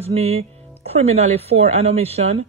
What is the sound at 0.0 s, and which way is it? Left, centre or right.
Speech, right.